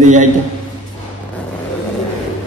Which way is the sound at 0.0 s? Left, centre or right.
Right.